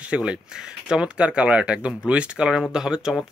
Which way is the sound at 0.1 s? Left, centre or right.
Centre.